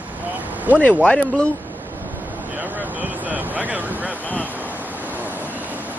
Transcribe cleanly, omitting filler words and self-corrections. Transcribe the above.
Wasn't it white and blue? Yeah, I wrapped the other side, but I gotta rewrap mine.